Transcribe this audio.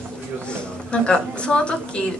なんかその時。